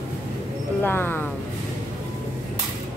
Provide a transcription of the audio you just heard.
Plum.